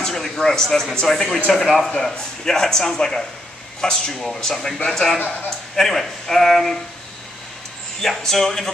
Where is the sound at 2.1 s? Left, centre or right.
Centre.